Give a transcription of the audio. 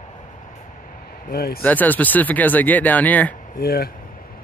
Nice. That's as specific as I get down here. Yeah.